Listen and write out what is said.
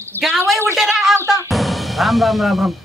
गाउँै उल्टेर आऊ त। राम राम राम राम।